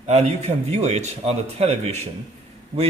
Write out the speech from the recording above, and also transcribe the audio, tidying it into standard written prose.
And you can view it on the television. We